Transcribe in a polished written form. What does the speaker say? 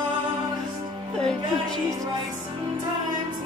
Thank you, Jesus.